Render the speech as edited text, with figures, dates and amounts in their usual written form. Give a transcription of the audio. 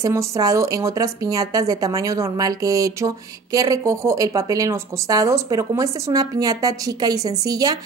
He mostrado en otras piñatas de tamaño normal que he hecho que recojo el papel en los costados, pero como esta es una piñata chica y sencilla,